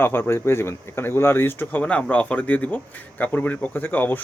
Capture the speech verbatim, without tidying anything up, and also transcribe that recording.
Offer প্রাইসে পেয়ে যাবেন। এখানে এগুলো আর রিস্টক হবে না, আমরা অফারে দিয়ে দিব কাপড় বিডির পক্ষ থেকে অবশ্যই।